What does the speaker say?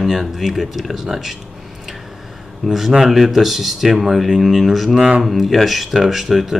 Двигателя, значит. Нужна ли эта система или не нужна? Я считаю, что это